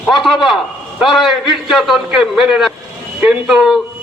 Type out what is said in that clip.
অথবা তারা এই নির্যাতনকে মেনে নেয়। কিন্তু।